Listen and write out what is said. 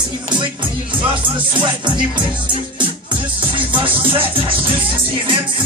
Blink, even verse the sweat. Even this is the set. This is the MC.